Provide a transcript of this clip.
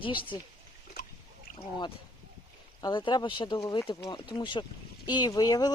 Діжці. От. Але треба ще доловити, тому що і виявилося.